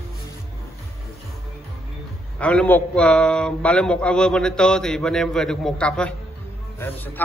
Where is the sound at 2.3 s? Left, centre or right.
Centre.